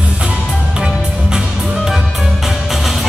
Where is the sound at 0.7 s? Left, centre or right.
Centre.